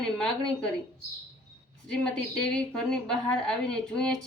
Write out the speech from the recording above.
માગણી કરી. શ્રીમતી દેવી ઘરની બહાર આવીને જુએ છે.